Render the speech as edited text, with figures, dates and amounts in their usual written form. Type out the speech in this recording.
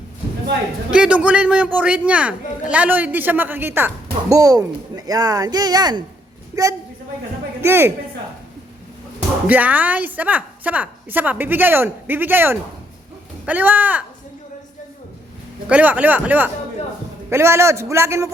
Sabay, sabay. Gi, dungkulin mo yung forehead niya. Lalo hindi siya makakita. Boom. Yan. Gi, yan. Good. Sabay ka, sabay ka. Gi. Depensa. Guys, isa pa, isa pa, isa pa. Bibigay yon, bibigay yon. Kaliwa. Kaliwa, kaliwa, kaliwa. Kaliwa, Lods. Bulagin mo.